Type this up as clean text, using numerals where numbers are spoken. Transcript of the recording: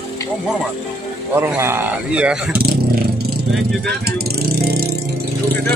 Om hormat. Hormat, iya. Thank you, thank you.